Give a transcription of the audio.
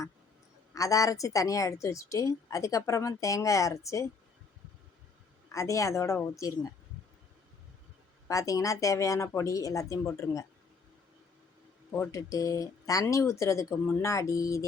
அதை அரைச்சி தனியாக எடுத்து வச்சுட்டு அதுக்கப்புறமா தேங்காய் அரைச்சி அதையும் அதோடு ஊற்றிருங்க. பார்த்திங்கன்னா தேவையான பொடி எல்லாத்தையும் போட்டுருங்க. போட்டுட்டு தண்ணி ஊற்றுறதுக்கு முன்னாடி இது.